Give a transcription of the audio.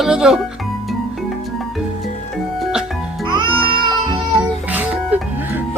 살려줘.